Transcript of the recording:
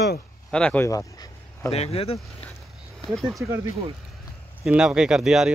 अरे कोई बात नहीं। देख ले तो। ये तिरछी कर दी गोल। इन्ना कहीं कर दिया।